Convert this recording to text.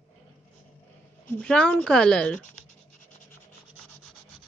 Brown color.